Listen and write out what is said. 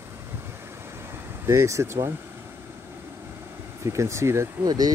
There sits one. If you can see that. Oh, there.